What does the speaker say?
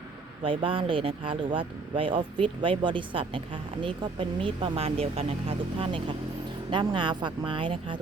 ไว้บ้านเลยนะคะ หรือว่าไว้ออฟฟิศไว้บริษัทนะคะ อันนี้ก็เป็นมีดประมาณเดียวกันนะคะ ทุกท่านเลยค่ะ ด้ามงาฝักไม้นะคะ